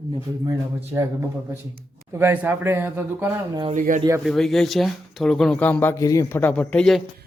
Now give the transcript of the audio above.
અને પછી મળ્યા પછી આગળ બપોર પછી. તો ગાઈસ, આપણે અહીંયા તો દુકાન ને ઓલી ગાડી આપણી વહી ગઈ છે. થોડું ઘણું કામ બાકી રહ્યું, ફટાફટ થઈ જાય.